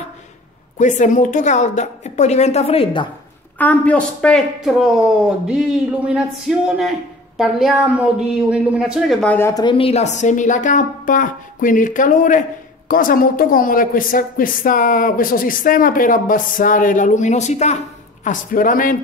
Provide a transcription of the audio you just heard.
Questa è molto calda e poi diventa fredda. Ampio spettro di illuminazione, parliamo di un'illuminazione che va da 3000 a 6000 K, quindi il calore. Cosa molto comoda è questo sistema per abbassare la luminosità a sfioramento.